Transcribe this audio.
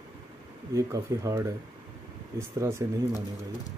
ये काफ़ी हार्ड है, इस तरह से नहीं मानेगा ये।